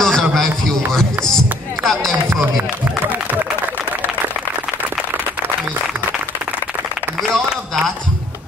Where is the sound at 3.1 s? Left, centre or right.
Right.